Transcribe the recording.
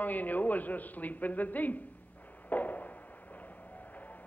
You knew was Asleep in the Deep.